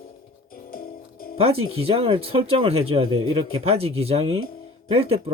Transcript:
바지 기장을 설정을 해줘야 돼요. 이렇게 바지 기장이 벨트.